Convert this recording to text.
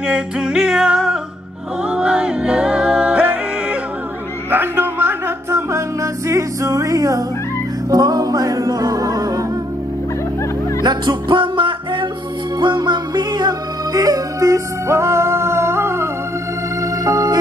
Dunia, Oh my love. Hey, na ndo maana tamaa nazizuia. Oh my Lord, natupa maelfu kwa mamia in this world.